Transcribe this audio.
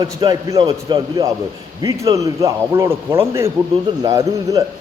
வச்சுட்டான், இப்படிலாம் வச்சுட்டான்னு சொல்லி அவ வீட்டில் இருக்கிற அவளோட குழந்தைய கொண்டு வந்து நடு இதில்.